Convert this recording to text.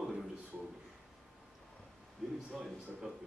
Önce sorulur. Benim sağ elim sakat.